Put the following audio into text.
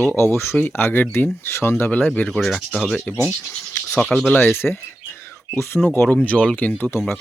অবশ্যই আগের দিন সন্ধ্যাবেলায় বের করে রাখতে হবে এবং সকালবেলা এসে উষ্ণ গরম জল কিন্তু তোমরা।